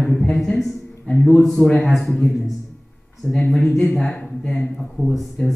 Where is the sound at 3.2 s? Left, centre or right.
Left.